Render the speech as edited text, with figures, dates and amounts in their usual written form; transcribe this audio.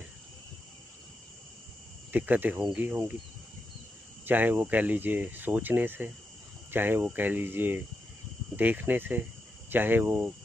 दिक्कतें होंगी होंगी, चाहे वो कह लीजिए सोचने से, चाहे वो कह लीजिए देखने से, चाहे वो।